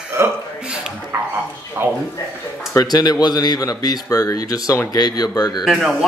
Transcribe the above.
Pretend it wasn't even a Beast Burger. You just someone gave you a burger. No, no,